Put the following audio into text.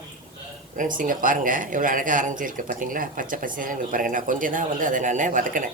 Friends, இங்கே பாருங்கள் எவ்வளோ அழகாக அரைஞ்சிருக்கு பார்த்தீங்களா? பச்சை பச்சையாக பாருங்கள். நான் கொஞ்சம் தான் வந்து அதை நான் வதக்கினேன்.